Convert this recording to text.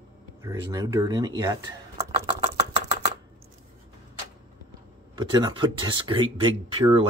There is no dirt in it yet. But then I put this great big Purolator